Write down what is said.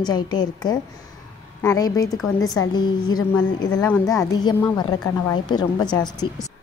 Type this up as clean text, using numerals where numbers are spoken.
ஆகிட்டே இருக்குது. நிறைய பேர்த்துக்கு வந்து சளி, இருமல் இதெல்லாம் வந்து அதிகமாக வர்றதுக்கான வாய்ப்பு ரொம்ப ஜாஸ்தி.